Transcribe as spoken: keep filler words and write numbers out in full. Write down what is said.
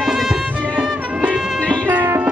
Ne sisiɛ ne ne yere.